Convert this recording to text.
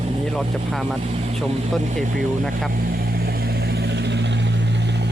วันนี้เราจะพามาชมต้นเอบิวนะครับ